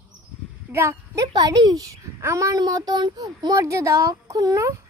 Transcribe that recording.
রাখতে পারিস আমার মতন মর্যাদা অক্ষুণ্ণ?